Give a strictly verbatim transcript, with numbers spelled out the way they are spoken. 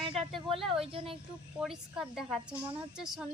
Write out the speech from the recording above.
এটাতে বলে ওই জন্য একটু পরিষ্কার দেখাচ্ছে, মনে হচ্ছে।